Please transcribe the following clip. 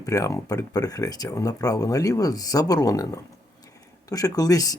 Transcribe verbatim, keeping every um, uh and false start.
Прямо перед перехрестям, направо-наліво заборонено. То ще колись.